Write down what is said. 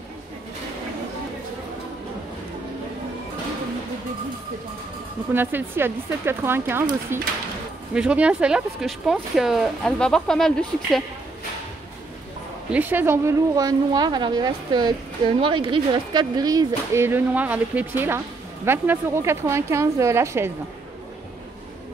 Donc on a celle-ci à 17,95 € aussi. Mais je reviens à celle-là parce que je pense qu'elle va avoir pas mal de succès. Les chaises en velours noir, alors il reste noir et gris, il reste 4 grises et le noir avec les pieds là. 29,95 € la chaise.